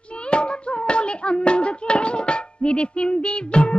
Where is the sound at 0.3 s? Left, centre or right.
Left.